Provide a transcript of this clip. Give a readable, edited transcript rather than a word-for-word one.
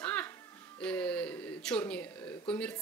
Чорні комірці.